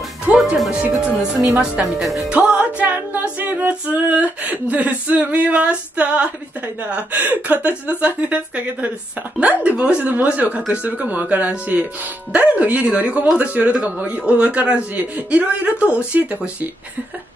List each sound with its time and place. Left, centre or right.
0.2 s music: centre
2.3 s music: centre